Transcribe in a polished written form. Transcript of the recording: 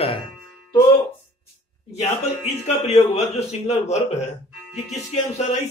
है। तो यहां पर इज का प्रयोग हुआ, जो सिंगुलर वर्ब है, ये किसके अनुसार आई?